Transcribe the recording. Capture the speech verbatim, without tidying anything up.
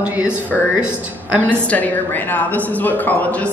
Is first. I'm in a study room right now. This is what college is.